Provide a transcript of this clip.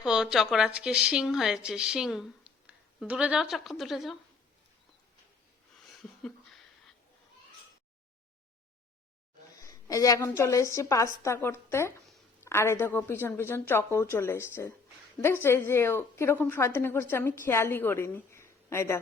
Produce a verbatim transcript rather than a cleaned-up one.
ও চকর আজকে শিং হয়েছে, শিং। দূরে যাও চকর, দূরে যাও। এই যে এখন চলে এসেছি পাস্তা করতে। আর এই দেখো পিছন পিছন চকও চলে এসেছে, দেখছো এই যে ও কিরকম শয়তানি করছে, আমি খেয়ালই করিনি। এই দেখো।